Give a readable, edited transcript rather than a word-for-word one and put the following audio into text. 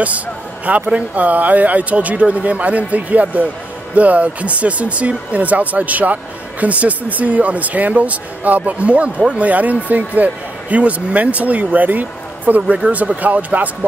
This happening. I told you during the game, I didn't think he had the consistency in his outside shot, consistency on his handles. But more importantly, I didn't think that he was mentally ready for the rigors of a college basketball.